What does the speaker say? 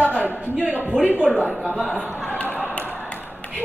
김여희가 버린 걸로 알까봐.